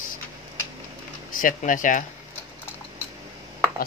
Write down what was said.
Set na siya.